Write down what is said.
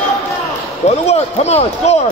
Go to work. Come on, score.